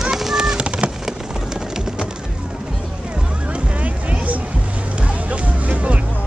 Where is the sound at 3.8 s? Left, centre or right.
Right.